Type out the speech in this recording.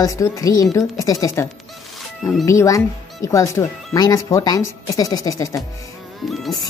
To 3 into यस्तो यस्तो यस्तो, b1 equals to -4 times यस्तो यस्तो यस्तो यस्तो यस्तो।